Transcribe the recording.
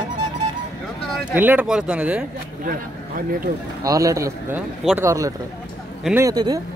ఎన్ని లీటర్ పాలు ఇస్తాను ఇది? 6 లీటర్లు. 6 లీటర్లు వస్తుందా? పూటకు 6 లీటర్. ఎన్ని అవుతుంది ఇది?